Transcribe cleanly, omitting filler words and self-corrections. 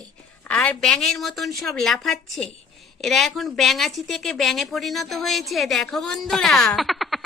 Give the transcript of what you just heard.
আর ব্যাঙের মতন সব লাফাচ্ছে। এরা এখন ব্যাঙাচি থেকে ব্যাঙে পরিণত হয়েছে। দেখো বন্ধুরা।